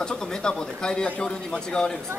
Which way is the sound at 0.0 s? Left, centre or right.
Centre.